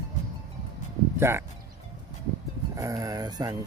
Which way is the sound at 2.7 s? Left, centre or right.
Centre.